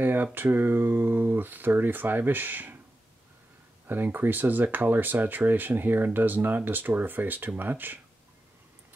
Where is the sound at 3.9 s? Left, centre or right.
Right.